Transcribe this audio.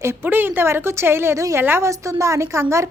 ఎప్పుడూ ఇంతవరకు చేయలేదు, ఎలా వస్తుందో అని కంగారు.